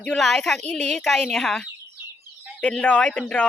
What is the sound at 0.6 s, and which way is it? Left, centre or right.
Speech, left.